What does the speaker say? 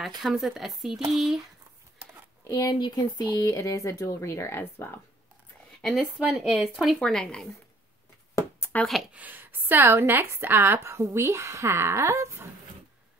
Comes with a CD, and you can see it is a dual reader as well. And this one is $24.99. Okay, so next up we have